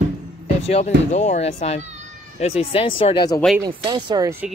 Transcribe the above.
If she opens the door next time, there's a sensor, there's a waving sensor. She